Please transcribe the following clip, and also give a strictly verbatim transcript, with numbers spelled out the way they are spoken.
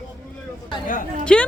Kim?